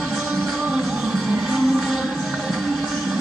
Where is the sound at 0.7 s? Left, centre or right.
Centre.